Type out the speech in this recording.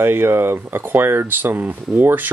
I acquired some washer.